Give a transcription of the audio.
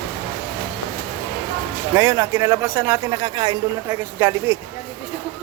Ngayon, ang kinalabasan natin nakakain, doon na tayo sa Jollibee.